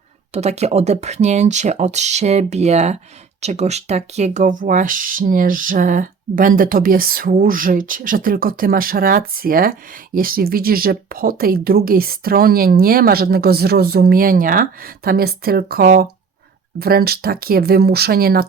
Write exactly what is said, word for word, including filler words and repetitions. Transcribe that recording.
To takie odepchnięcie od siebie, czegoś takiego właśnie, że będę tobie służyć, że tylko ty masz rację. Jeśli widzisz, że po tej drugiej stronie nie ma żadnego zrozumienia, tam jest tylko wręcz takie wymuszenie na